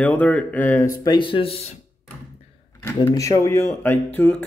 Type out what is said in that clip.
The other spaces, let me show you. I took